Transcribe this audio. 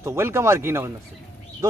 तो welcome are green.